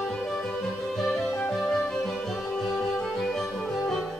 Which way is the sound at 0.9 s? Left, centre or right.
Centre.